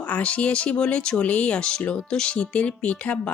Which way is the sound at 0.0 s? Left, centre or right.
Left.